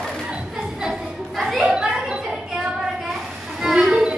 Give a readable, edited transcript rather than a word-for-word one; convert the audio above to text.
다시 다시 다시 빠르게 찍을게요. 빠르게. 하나.